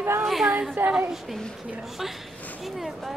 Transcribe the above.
Valentine's Day. Thank you. Hey there, bud.